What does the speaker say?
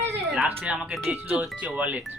লাস্টে আমাকে দিয়েছিল হচ্ছে ওয়ালেট।